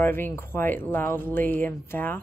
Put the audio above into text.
Driving quite loudly and fast.